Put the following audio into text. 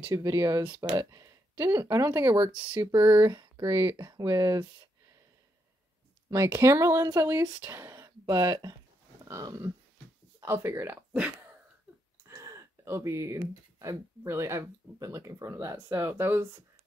YouTube videos, but I don't think it worked super great with my camera lens at least, but I'll figure it out. I've been looking forward to that. So that was